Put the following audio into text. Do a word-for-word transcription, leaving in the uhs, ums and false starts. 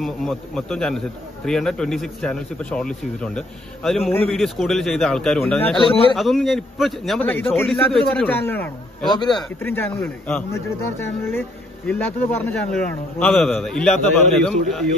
മൊ- മൊത്തം channels three hundred twenty six channels ഇപ്പൊ ഷോർട്ട് ലിസ്റ്റ് ചെയ്തിട്ടുണ്ട്. അതിൽ മൂന്ന് വീഡിയോസ് കൂടുതൽ ചെയ്ത ആൾക്കാരുണ്ട്. അത് ഞാൻ അതൊന്നും ഞാൻ ഇപ്പൊ ഞാൻ പറഞ്ഞില്ലേ, ഷോർട്ട് ലിസ്റ്റ് ചെയ്ത് ഇതൊക്കെ ഇല്ലാത്തത് പറഞ്ഞ വെച്ചിട്ടുള്ളൂ. ചാനലുകളാണോ? ഇത്രയും ചാനലുകൾ, മുന്നൂറ്റി എഴുപത്തി ആറ് ചാനലുകളിൽ ഇല്ലാത്തത് പറഞ്ഞ ചാനലുകളാണോ? അതെ അതെ അതെ ഇല്ലാത്ത പറഞ്ഞതും.